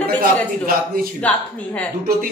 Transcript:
গাঁথনি ছিল, গাঁথনি, হ্যাঁ। দুটো।